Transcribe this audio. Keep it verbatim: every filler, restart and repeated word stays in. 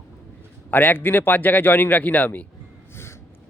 আর একদিনে পাঁচ জায়গায় জয়নিং রাখি না আমি।